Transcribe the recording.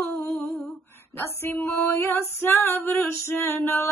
Da si moja savršena.